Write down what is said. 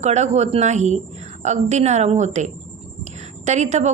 कडक होत नाही, अगदी नरम होते. तर इथं.